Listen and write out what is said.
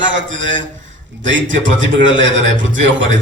ಆಗ್ತಿದೆ. ದೈತ್ಯ ಪ್ರತಿಭೆಗಳೆಲ್ಲ ಇದ್ದಾರೆ. ಪೃಥ್ವಿ ಅಂಬರ್.